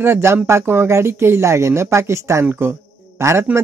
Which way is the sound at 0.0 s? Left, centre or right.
Right.